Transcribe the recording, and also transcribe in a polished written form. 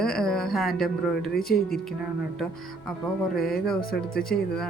Hand embroidery ചെയ്തിരിക്കുന്നതാണ് കേട്ടോ. അപ്പോൾ കുറേ ദിവസം എടുത്ത് ചെയ്തതാണ്.